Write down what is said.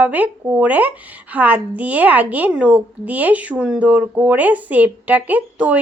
করে হাত দিয়ে আগে নখ দিয়ে সুন্দর করে শেপটাকে তৈরি।